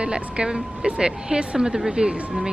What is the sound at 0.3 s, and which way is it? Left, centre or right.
Speech, right.